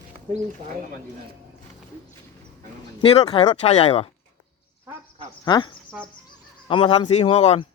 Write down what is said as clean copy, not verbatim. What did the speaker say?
ไม่มีสาย น้ำมันอยู่นั่น นี่รถใครรถชายใหญ่ปะ ครับ ครับ ฮะ ครับ เอามาทำสีหัวก่อน